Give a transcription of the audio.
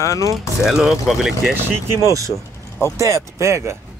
Cê é louco, o bagulho aqui é chique, hein, moço. Ó o teto, pega.